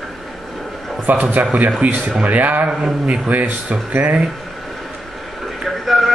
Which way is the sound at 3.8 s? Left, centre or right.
Right.